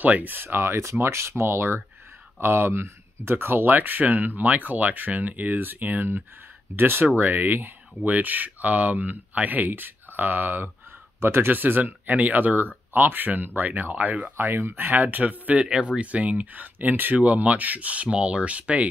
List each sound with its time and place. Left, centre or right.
0.0 s speech: right
11.1 s speech: right
14.3 s speech: right